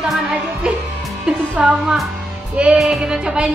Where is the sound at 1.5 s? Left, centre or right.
Right.